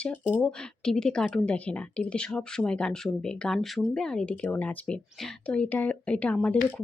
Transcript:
ও টিভিতে কার্টুন দেখে না, টিভিতে সব সময় গান শুনবে, গান শুনবে আর এদিকে ও নাচবে। তো এটা এটা আমাদেরও খুব।